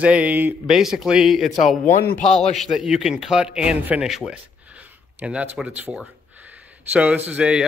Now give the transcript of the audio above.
Basically, it's a one polish that you can cut and finish with. And that's what it's for. So this is a